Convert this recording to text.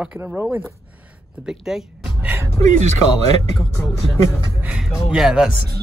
Rocking and rolling. The big day. What do you just call it? Cockroach. Yeah, that's.